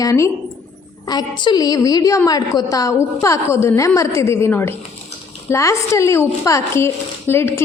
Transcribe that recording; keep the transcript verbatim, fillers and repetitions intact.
Actually video ಮಾಡ್ಕೋತಾ ಉಪ್ಪು ಹಾಕೋದನ್ನೇ ಮರ್ತಿದ್ದೀವಿ ನೋಡಿ. ಲಾಸ್ಟಲ್ಲಿ ಉಪ್ಪು ಹಾಕಿ ಲಿಡ್.